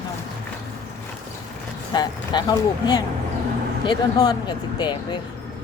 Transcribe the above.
ถ้าเฮาลูบแฮง เห็ดอ่อนๆ ก็สิแตกเลย